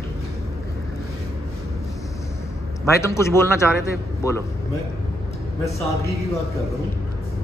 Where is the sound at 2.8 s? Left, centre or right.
Centre.